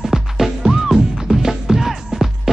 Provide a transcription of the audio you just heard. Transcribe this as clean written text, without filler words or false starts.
(no speech)